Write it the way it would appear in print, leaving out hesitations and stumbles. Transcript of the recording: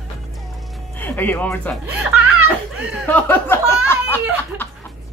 Okay, one more time. Ah! Why?